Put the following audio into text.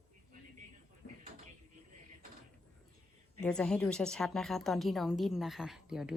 เดี๋ยวจะให้ดูชัดๆนะคะ ตอนที่น้องดิ้นนะคะ เดี๋ยวดู